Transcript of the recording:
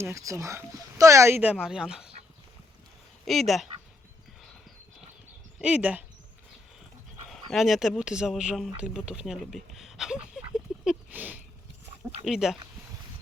Nie chcą. To ja idę, Marian. Idę. Idę. Ja nie te buty założyłam, tych butów nie lubię. Idę.